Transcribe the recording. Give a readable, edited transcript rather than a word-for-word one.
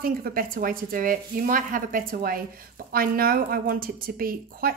Think of a better way to do it. You might have a better way, but I know I want it to be quite